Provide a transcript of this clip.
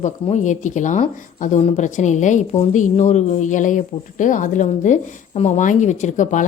பக்கமும் ஏற்றிக்கலாம், அது ஒன்றும் பிரச்சனை இல்லை. இப்போ வந்து இன்னொரு இலையை போட்டுட்டு அதில் வந்து நம்ம வாங்கி வச்சுருக்க பல.